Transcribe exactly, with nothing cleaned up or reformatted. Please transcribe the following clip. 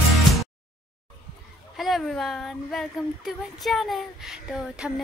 Hello everyone, welcome to my channel. तो thumbnail.